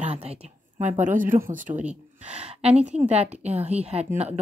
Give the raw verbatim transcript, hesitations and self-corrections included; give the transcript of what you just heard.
تَتہِ۔ وۄنۍ پَرو أسۍ برٛونٛہہ کُن story. Anything that he had.